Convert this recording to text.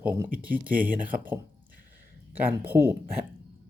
ผงอิทธิเจนะครับผม การพูบนะฮะ